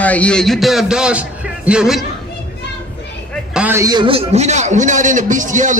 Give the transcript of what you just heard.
All right, yeah, you damn dogs. Yeah, we. All right, yeah, we not in the bestiality.